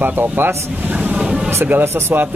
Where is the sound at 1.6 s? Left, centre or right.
Right.